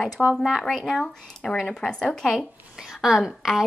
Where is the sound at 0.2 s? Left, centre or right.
Centre.